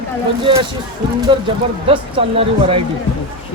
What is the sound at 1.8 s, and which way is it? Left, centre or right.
Speech, centre.